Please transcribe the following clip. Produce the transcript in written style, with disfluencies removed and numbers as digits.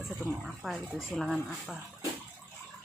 Saya mau apa gitu, silangan apa.